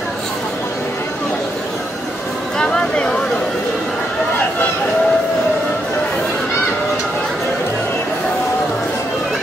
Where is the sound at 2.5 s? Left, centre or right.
Centre.